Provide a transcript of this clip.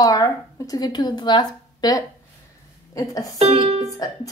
R. To get to the last bit, it's a C. It's